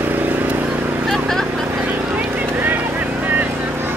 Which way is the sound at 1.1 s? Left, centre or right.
Centre.